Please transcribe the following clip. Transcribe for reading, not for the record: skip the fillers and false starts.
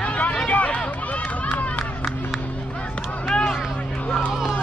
You got it.